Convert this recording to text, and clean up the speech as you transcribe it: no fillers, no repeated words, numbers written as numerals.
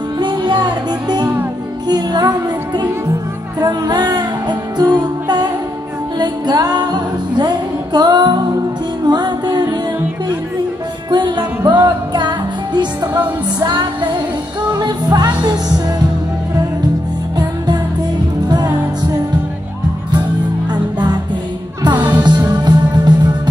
Miliardi di chilometri tra me e tutte le cose, continuate a riempirmi quella bocca di stronzate come fate sempre, e andate in pace, andate in pace.